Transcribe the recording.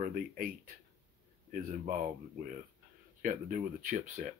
The 8 is involved with. It's got to do with the chipset.